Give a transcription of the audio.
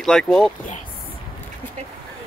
Like Walt? Yes.